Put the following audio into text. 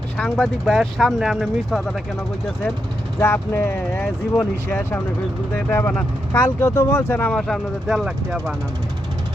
সাংবাদিক ভাইয়ের সামনে আপনি মিথ্যা কথাটা কেন কইতেছেন যে আপনি জীবনই শেষ, আপনি ফেসবুক থেকে টাকা বানান? কালকেও তো বলছেন আমার সামনে যে 1.5 লাখ টাকা পান আপনি।